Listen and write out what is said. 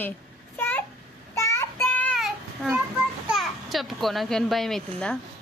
చెప్పుకో, నాకేమైనా భయం అవుతుందా?